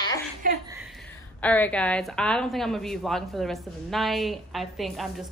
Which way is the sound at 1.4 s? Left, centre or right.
Centre.